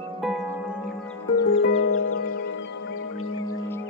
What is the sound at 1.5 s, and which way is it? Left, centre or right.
Music, left.